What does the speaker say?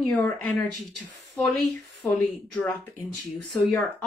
Your energy to fully, fully drop into you. So your